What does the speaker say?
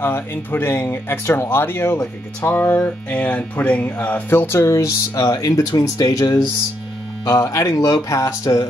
Inputting external audio like a guitar and putting filters in between stages, adding low pass to